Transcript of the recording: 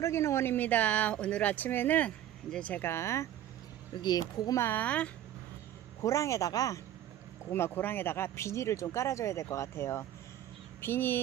초록이농원입니다. 오늘 아침에는 이제 제가 여기 고구마 고랑에다가 비닐을 좀 깔아줘야 될 것 같아요.